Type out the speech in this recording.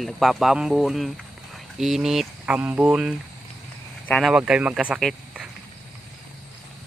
Nagpapaambon, init, ambon. Sana wag kami magkasakit.